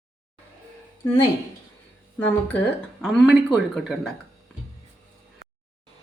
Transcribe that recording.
ഇന്നേ നമുക്ക് അമ്മണി കോഴിക്കോട്ട ഉണ്ടാക്കാം.